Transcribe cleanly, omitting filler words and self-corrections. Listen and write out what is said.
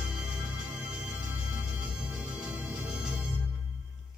(no speech)